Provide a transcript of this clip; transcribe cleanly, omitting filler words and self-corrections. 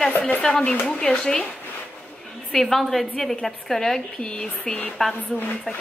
Le seul rendez-vous que j'ai, c'est vendredi avec la psychologue, puis c'est par Zoom. Fait